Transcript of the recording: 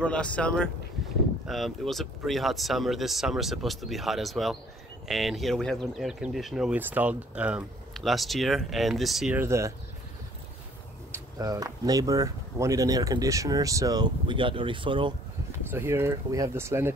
Last summer, it was a pretty hot summer. This summer is supposed to be hot as well. And here we have an air conditioner we installed last year, and this year the neighbor wanted an air conditioner, so we got a referral. So here we have the Slendacor